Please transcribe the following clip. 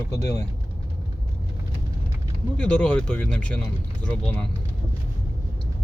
Крокодили. Ну і дорога відповідним чином зроблена.